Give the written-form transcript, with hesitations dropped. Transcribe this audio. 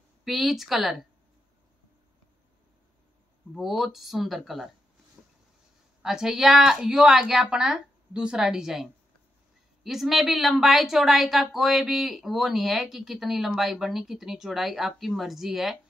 Peach colour, बहुत सुंदर colour. अच्छा, या यो आ गया अपना दूसरा डिजाइन। इसमें भी लंबाई चौड़ाई का कोई भी वो नहीं है कि कितनी लंबाई बढ़नी कितनी चौड़ाई, आपकी मर्जी है।